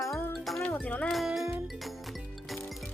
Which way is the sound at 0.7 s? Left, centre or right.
Left.